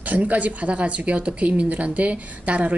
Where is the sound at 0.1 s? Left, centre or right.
Right.